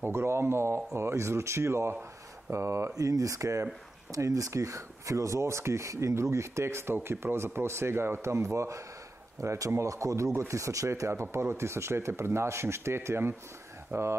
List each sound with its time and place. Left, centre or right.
0.0 s speech: right
3.0 s speech: right
4.1 s speech: right